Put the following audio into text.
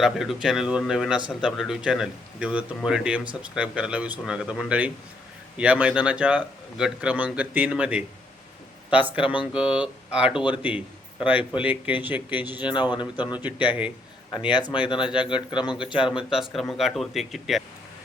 आपल्या यूट्यूब चॅनलवर नवीन असाल तर आपल्या YouTube channel Devdatt More DM subscribe करायला विसरू नका. तर मंडळी, या मैदानाच्या गट क्रमांक 3मध्ये तास क्रमांक 8वरती रायफल 8181च्या नावानं मित्रांनो चिठ्ठी आहे आणि याच मैदानाच्या गट क्रमांक 4मध्ये तास क्रमांक 8वरती एक चिठ्ठी आहे.